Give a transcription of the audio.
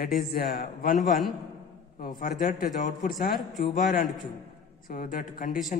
That is 1 1. For that the outputs are Q bar and Q. So that condition.